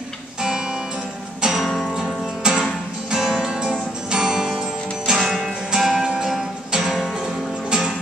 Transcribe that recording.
(no speech)